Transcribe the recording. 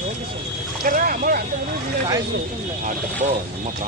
డబ్బో.